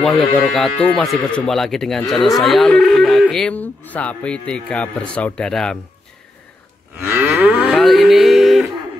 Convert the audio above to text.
Wabarakatuh. Masih berjumpa lagi dengan channel saya, Lutfi Hakim, Sapi Tiga Bersaudara. Kali ini